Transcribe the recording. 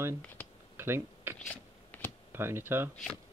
Klink, Ponyta.